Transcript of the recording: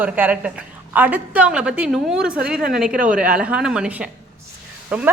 ஒரு கேரக்டர். அடுத்தவங்கள பற்றி 100% நினைக்கிற ஒரு அழகான மனுஷன். ரொம்ப.